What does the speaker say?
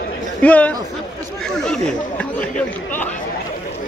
ما.